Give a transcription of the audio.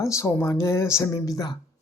소망의 샘입니다.